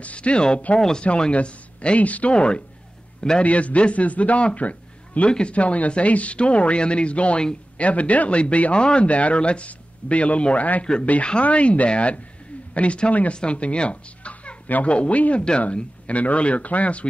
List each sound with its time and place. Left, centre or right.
0.0 s speech: left
0.7 s speech: centre
1.0 s speech: left
2.3 s a man's voice: left
3.4 s speech: left